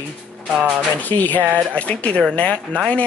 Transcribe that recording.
And he had, I think, either a 9